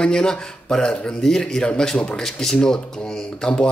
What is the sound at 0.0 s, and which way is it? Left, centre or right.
Speech, centre.